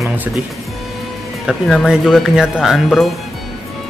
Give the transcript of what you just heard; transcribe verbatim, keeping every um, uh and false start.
Memang sedih. Tapi namanya juga kenyataan, bro.